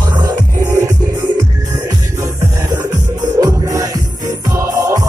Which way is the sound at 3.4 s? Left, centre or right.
Right.